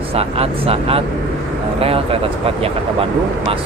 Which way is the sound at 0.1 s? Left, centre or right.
Right.